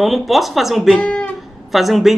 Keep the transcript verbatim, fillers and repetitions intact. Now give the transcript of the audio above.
Eu não posso fazer um bend, fazer um bend.